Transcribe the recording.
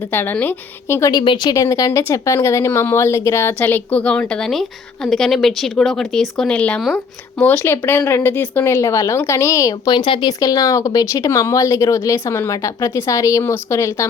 సర్దుతాడని. ఇంకోటి బెడ్షీట్ ఎందుకంటే చెప్పాను కదండి మా అమ్మ వాళ్ళ దగ్గర చాలా ఎక్కువగా ఉంటుందని, అందుకని బెడ్షీట్ కూడా ఒకటి తీసుకొని వెళ్ళాము. మోస్ట్లీ ఎప్పుడైనా రెండు తీసుకుని వెళ్ళేవాళ్ళం, కానీ పోయినసారి తీసుకెళ్ళిన ఒక బెడ్షీట్ మా అమ్మ వాళ్ళ దగ్గర వదిలేసామన్నమాట. ప్రతిసారి ఏం మోసుకొని వెళ్తాం.